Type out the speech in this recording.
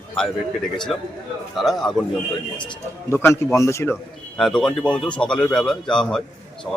Fire ব্রিগেডকে ডেকেছিলাম, তারা আগুন নিয়ন্ত্রণে নিয়ে এসেছে। দোকান কি বন্ধ ছিল? হ্যাঁ, দোকানটি বন্ধ ছিল। সকালের বেলা যা হয় সকাল।